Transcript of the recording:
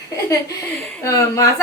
Ma.